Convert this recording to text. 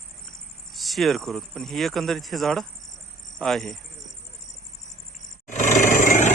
Share करू. पण ही एकंदरीत हे झाड आहे.